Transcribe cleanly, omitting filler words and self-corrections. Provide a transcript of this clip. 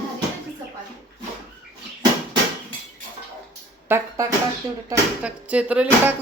झाली ना ती चपाती. टाक टाक टाक, तेवढं टाक टाक, चैत्राली टाक.